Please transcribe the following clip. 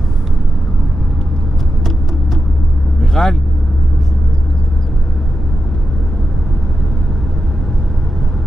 Μιχάλη.